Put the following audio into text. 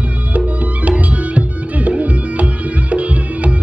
(no speech)